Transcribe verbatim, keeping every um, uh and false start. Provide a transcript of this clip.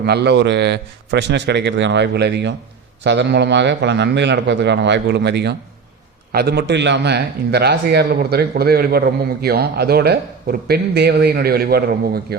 நல்ல ஒரு ஃப்ரெஷ்னஸ் கிடைக்கிறதுக்கான வாய்ப்புகள் அதிகம். ஸோ அதன் மூலமாக பல நன்மைகள் நடப்பதற்கான வாய்ப்புகளும் அதிகம். அது மட்டும் இல்லாமல் இந்த ராசிக்காரர்களை பொறுத்தவரைக்கும் குலதெய்வ வழிபாடு ரொம்ப முக்கியம். அதோட ஒரு பெண் தேவதையினுடைய வழிபாடு ரொம்ப முக்கியம்.